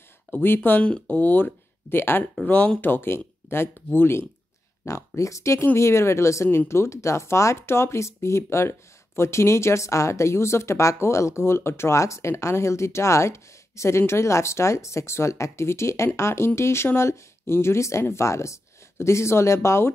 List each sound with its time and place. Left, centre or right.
0.3 s speech: left
0.8 s speech: left
1.2 s speech: left
2.4 s speech: left
2.8 s speech: left
4.8 s speech: left
5.8 s speech: left